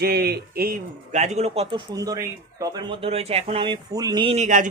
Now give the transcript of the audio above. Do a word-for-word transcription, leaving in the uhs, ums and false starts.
যে এই গাছগুলো কত সুন্দর এই টবের মধ্যে রয়েছে। এখন আমি ফুল নিইনি গাছ।